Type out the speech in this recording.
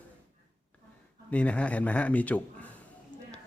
นี่นะฮะ เห็นไหมฮะ มีจุก